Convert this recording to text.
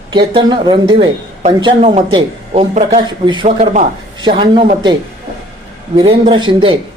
केतन रणदिवे 95 मते, ओमप्रकाश विश्वकर्मा 96 मते, वीरेंद्र शिंदे.